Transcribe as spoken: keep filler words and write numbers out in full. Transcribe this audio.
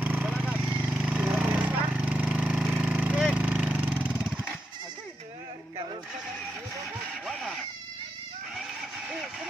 Dalagan. Eh. Karon. Wala. Eh,